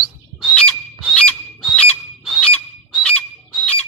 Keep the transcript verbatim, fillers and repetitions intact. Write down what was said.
(no speech)